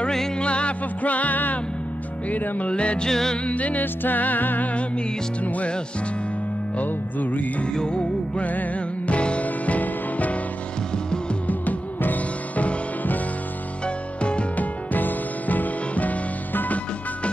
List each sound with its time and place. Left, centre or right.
0.4 s music: left
1.0 s music: left
2.7 s music: left
3.1 s music: centre
3.4 s music: left
3.8 s music: left
6.8 s music: left
7.7 s music: left
8.4 s music: left
9.1 s music: left
9.4 s music: left
11.4 s music: left
13.8 s music: left
14.6 s music: left